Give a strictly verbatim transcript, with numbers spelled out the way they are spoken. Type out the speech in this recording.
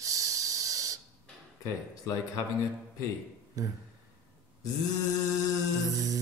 Okay, it's like having a pee. Yeah. Zzz.